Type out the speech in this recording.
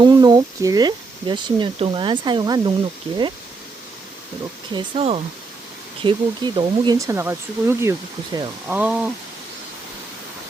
농로길, 몇십 년 동안 사용한 농로길. 이렇게 해서 계곡이 너무 괜찮아가지고 여기 보세요.